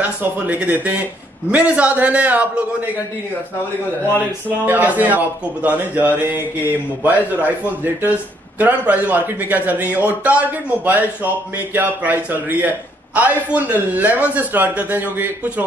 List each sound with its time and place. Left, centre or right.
0.2 s a man's voice: centre
4.6 s a man's voice: right